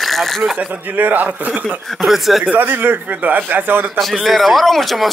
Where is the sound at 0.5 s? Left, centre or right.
Right.